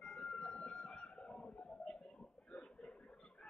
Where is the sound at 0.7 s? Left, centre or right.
Centre.